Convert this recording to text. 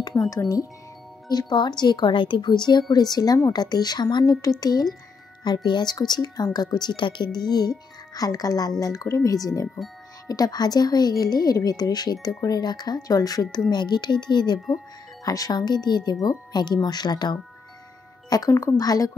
মতনই। এরপর যে কড়াইতে ভুজিয়া করেছিলাম ওটাতেই সামান্য একটু তেল আর পেঁয়াজ কুচি, লঙ্কা কুচিটাকে দিয়ে হালকা লাল লাল করে ভেজে নেব। এটা ভাজা হয়ে গেলে এর ভেতরে সেদ্ধ করে রাখা জলশুদ্ধ ম্যাগিটাই দিয়ে দেব, আর সঙ্গে দিয়ে দেব ম্যাগি মশলাটাও। এখন খুব ভালো করে।